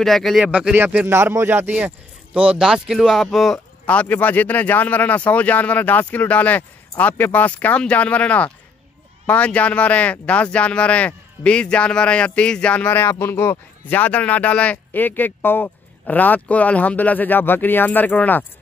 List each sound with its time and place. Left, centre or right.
0.0 s speech: centre
1.0 s speech: right
1.5 s speech: right
2.6 s speech: centre
3.8 s speech: left
4.1 s speech: left
13.1 s speech: left
13.8 s speech: left
14.9 s speech: left